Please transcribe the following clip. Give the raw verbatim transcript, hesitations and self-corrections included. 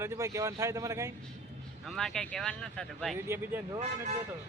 રાજુભાઈ, કહેવાનું થાય તમારે કઈ? અમારે કઈ કહેવાનું ન થતું ભાઈ. વિડીયો બીજા જોવો કે નથી જોતો?